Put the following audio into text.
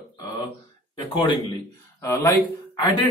accordingly. Like added.